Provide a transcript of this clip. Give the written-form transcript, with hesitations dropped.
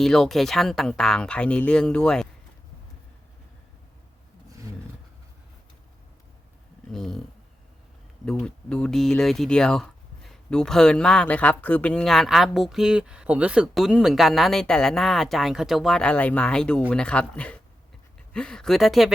Location ต่างๆ ภายในเรื่องด้วย นี่ ดูดีเลยทีเดียว ดูเพลินมากเลยครับ คือเป็นงาน art book ที่ผมรู้สึกลุ้นเหมือนกันนะ ในแต่ละหน้าอาจารย์เขาจะวาดอะไรมาให้ดูนะครับ คือถ้าเทียบ